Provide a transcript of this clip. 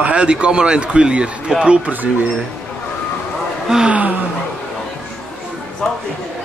Heel die camera in het kwiel hier. Het gaat proper zijn weer.